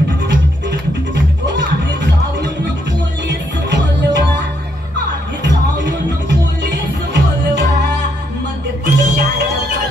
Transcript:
ओ आधी जाऊन पोलीस बोलवा, आधी जाऊन पोलीस बोलवा, मग खुशाल.